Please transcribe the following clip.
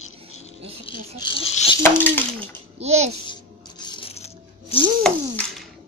مسكنا. Yes.